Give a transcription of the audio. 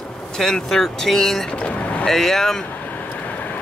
10:13 a.m.